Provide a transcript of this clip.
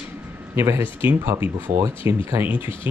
Never had a skin puppy before. It's gonna be kind of interesting.